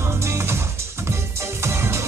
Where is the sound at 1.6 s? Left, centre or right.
Right.